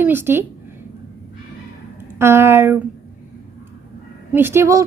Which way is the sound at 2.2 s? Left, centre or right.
Centre.